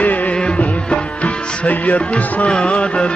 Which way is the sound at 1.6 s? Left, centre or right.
Left.